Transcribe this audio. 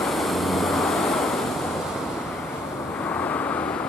(no speech)